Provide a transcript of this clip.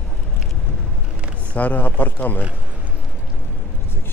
Stary apartament. Jest jakiś